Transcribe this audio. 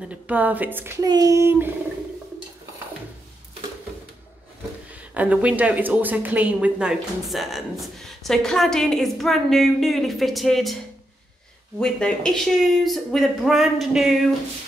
And above it's clean. And the window is also clean with no concerns. So cladding is brand new, newly fitted, with no issues, with a brand new